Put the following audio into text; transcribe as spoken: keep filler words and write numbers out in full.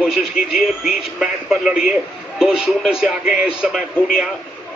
कोशिश कीजिए, बीच मैट पर लड़िए। दो शून्य से आगे हैं इस समय पूनिया।